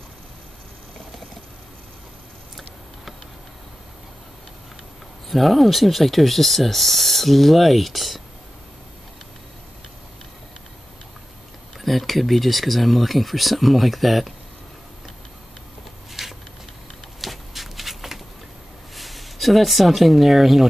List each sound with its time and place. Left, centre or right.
5.3 s speech: centre
11.8 s speech: centre
16.1 s a sound: centre
18.9 s speech: centre